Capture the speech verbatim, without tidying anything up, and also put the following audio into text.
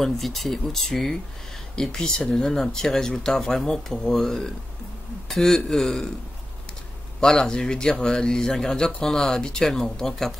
Vite fait au-dessus. Et puis ça nous donne un petit résultat vraiment pour euh, peu, euh, voilà, je veux dire euh, les ingrédients qu'on a habituellement. Donc après.